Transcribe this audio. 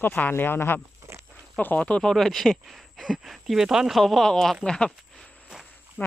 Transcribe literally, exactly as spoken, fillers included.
ก็ผ่านแล้วนะครับ ก็ขอโทษพ่อด้วยที่ ที่ไปท่อนเขาพ่อออกนะครับ